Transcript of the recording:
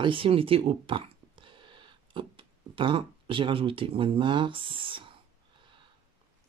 Ici, on était au pain. Hop, pain, j'ai rajouté mois de mars.